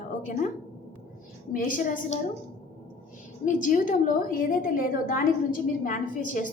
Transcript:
ఓకేనా? మేషరాశి వారు మీ జీవితంలో ఏదైతే లేదో దాని గురించి మీరు మేనిఫెస్ట్.